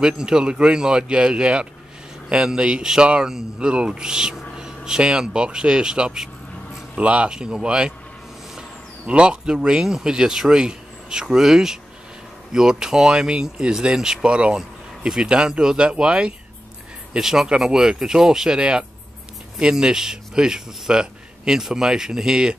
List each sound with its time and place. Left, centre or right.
0.0 s speech: centre
7.0 s speech: centre